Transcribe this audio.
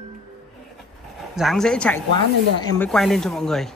Dáng dễ chạy quá nên là em mới quay lên cho mọi người.